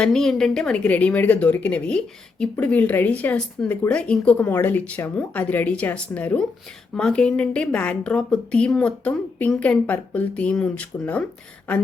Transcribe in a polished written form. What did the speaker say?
అన్నీ ఏంటంటే మనకి రెడీమేడ్గా దొరికినవి. ఇప్పుడు వీళ్ళు రెడీ చేస్తుంది కూడా ఇంకొక మోడల్ ఇచ్చాము, అది రెడీ చేస్తున్నారు. మాకేంటంటే back drop theme మొత్తం pink and purple theme ఉంచుకున్నాం.